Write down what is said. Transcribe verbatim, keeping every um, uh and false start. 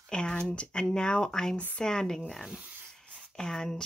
And, and now I'm sanding them. And